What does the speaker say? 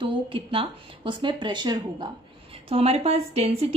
तो कितना उसमें प्रेशर होगा। तो हमारे पास डेंसिटी।